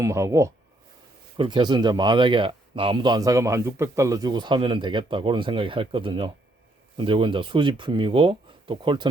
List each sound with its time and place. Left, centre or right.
0.0 s speech: centre